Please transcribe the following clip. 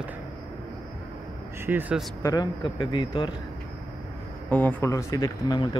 Și să sperăm că pe viitor o vom folosi de cât mai multe.